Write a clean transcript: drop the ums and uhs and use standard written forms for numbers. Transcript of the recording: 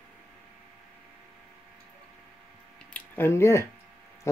And yeah,